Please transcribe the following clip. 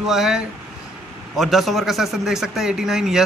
हुआ है और 10 ओवर का सेशन देख सकते हैं 89 यस।